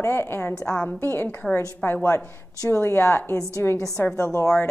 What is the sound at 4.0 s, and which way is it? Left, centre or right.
Speech, left.